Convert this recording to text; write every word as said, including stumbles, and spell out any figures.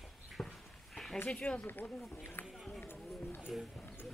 那些主要是锅子。对。